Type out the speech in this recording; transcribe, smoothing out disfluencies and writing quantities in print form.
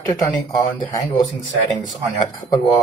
After turning on the handwashing settings on your Apple Watch.